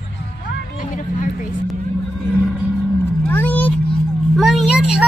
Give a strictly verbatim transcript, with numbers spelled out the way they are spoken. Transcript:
I made a flower bracelet. Mommy, Mommy, you.